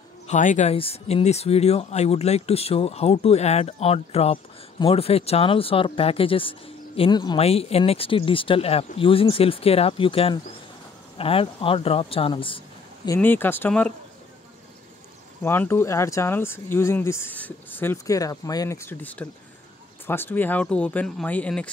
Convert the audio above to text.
Hi guys, in this video I would like to show how to add or drop modify channels or packages in myNXT digital app. Using self-care app you can add or drop channels. Any customer want to add channels using this self-care app myNXT digital. First we have to open myNXT.